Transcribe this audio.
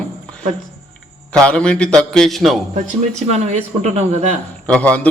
కారం ఏంటి తక్కువ వేసినావు? పచ్చిమిర్చి మనం వేసుకుంటున్నాం కదా. ఓహో.